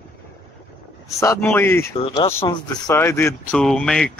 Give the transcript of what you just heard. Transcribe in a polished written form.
Suddenly, the Russians decided to make